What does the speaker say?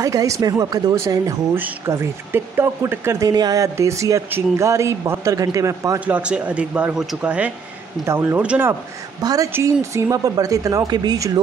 Hi guys, मैं हूं आपका दोस्त एंड होस्ट कबीर। टिकटॉक को टक्कर देने आया देसी ऐप चिंगारी, 72 घंटे में 5 लाख से अधिक बार हो चुका है डाउनलोड। जनाब, भारत चीन सीमा पर बढ़ते तनाव के बीच।